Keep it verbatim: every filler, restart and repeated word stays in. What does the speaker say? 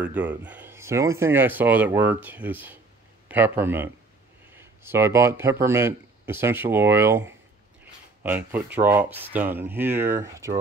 Good. So the only thing I saw that worked is peppermint. So I bought peppermint essential oil. I put drops down in here, drops.